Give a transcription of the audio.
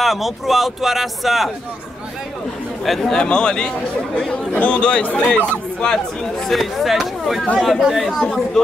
Mão pro alto, Araçá. É mão ali? 1, 2, 3, 4, 5, 6, 7, 8, 9, 10, 11, 12.